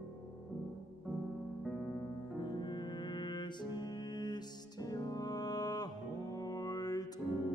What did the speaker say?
Es ist ja heut.